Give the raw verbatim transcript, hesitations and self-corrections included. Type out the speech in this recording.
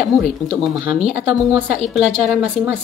Murid untuk memahami atau menguasai pelajaran masing-masing.